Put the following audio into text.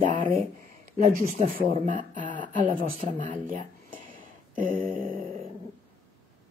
Dare la giusta forma alla vostra maglia.